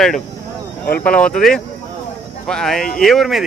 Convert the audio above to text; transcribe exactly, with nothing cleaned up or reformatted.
ఒల్పల అవుతుంది. ఏ ఊరు మీది?